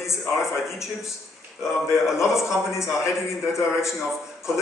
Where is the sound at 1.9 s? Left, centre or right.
Left.